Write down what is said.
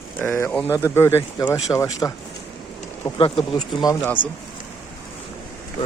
Onları da böyle yavaş yavaş da toprakla buluşturmam lazım.